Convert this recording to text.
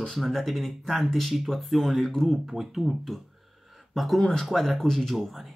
Sono andate bene tante situazioni, il gruppo e tutto, ma con una squadra così giovane.